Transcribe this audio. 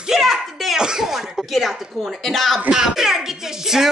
Get out the damn corner. Get out the corner. And I'll get this shit.